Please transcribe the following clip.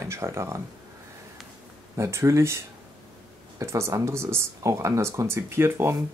Einschalter ran. Natürlich etwas anderes ist auch anders konzipiert worden.